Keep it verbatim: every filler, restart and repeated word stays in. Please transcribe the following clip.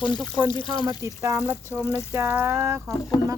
คุณทุกคนที่เข้ามาติดตามรับชมนะจ๊ะ ขอบคุณมาก